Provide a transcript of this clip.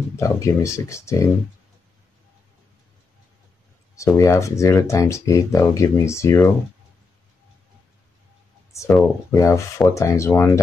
That will give me 16. So we have 0 times 8, that will give me 0. So we have 4 times 1,